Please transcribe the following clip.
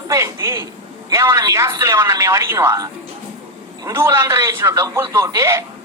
ఏంటి? ఏమన్నా మీ ఆస్తులు ఏమన్నా మేము అడిగినవా? హిందువులందరూ వేసిన డబ్బులతోటి.